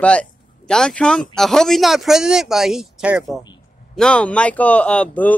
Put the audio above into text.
But Donald Trump, I hope he's not president, but he's terrible. No, Michael.